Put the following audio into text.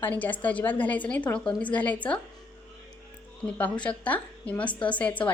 पाणी जास्त अजिबात घालायचं नाही, थोडं कमीच घालायचं. तुम्ही पाहू शकता मी मस्त असं याचं.